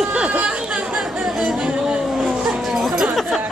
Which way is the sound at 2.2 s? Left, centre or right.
Centre.